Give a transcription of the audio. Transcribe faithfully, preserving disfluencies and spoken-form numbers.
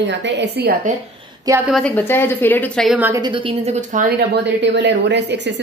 आता है, ऐसे ही आता है कि आपके पास एक बच्चा है जो failure to thrive है, माँ कहती है दो तीन दिन से कुछ खा नहीं रहा, बहुत इरिटेबल है, रो रहा है, एक्सेसिव।